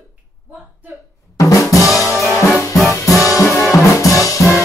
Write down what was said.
1, 2.